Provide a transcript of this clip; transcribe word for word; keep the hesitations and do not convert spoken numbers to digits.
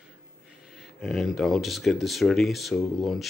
And I'll just get this ready. So launch.